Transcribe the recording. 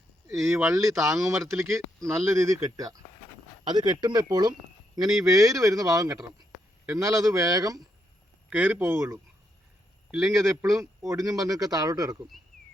ഈ വള്ളി താങ്ങുമരത്തിലേക്ക് നല്ല രീതിയിൽ കെട്ടുക. അത് കെട്ടുമ്പോൾ എപ്പോഴും ഇങ്ങനെ ഈ വേര് വരുന്ന ഭാഗം കെട്ടണം. എന്നാലത് വേഗം കയറി പോവുകയുള്ളൂ. ഇല്ലെങ്കിൽ അത് എപ്പോഴും ഒടിഞ്ഞും പറഞ്ഞൊക്കെ താഴോട്ട് കിടക്കും.